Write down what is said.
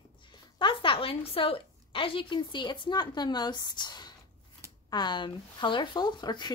That's that one. So as you can see, it's not the most colorful or